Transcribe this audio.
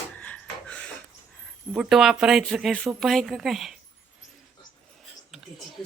बूट वापरायचं काय सोपं आहे का काय?